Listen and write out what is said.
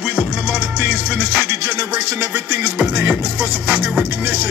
We learn a lot of things from the shitty generation. Everything is about the image for some fucking recognition.